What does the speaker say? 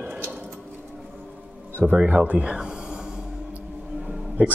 So very healthy.